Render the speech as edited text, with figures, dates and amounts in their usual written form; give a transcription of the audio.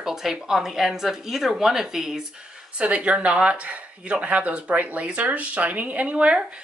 Tape on the ends of either one of these so that you don't have those bright lasers shining anywhere.